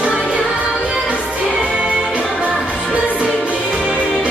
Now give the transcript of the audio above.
Я не растеряна на земле.